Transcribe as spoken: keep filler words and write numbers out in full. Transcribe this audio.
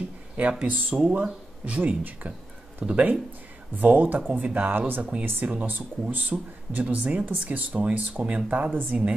É a pessoa jurídica. Tudo bem? Volto a convidá-los a conhecer o nosso curso de duzentas questões comentadas e inéditas.